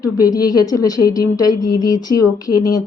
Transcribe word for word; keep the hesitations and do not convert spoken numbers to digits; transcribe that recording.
একটু বেরিয়ে গেছিলো, সেই ডিমটাই দিয়ে দিয়েছি, ও খেয়ে নিয়েছে।